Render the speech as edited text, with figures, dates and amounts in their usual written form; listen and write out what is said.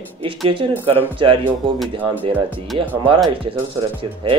Station कर्मचारियों को भी ध्यान देना चाहिए। हमारा स्टेशन सुरक्षित है।